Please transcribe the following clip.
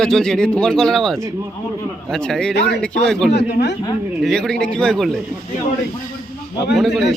চলছে, এটা তোমার গলার আওয়াজ? আচ্ছা, এই রেকর্ডিংটা কীভাবে করলে? রেকর্ডিংটা কীভাবে করলে? ফোনে করে।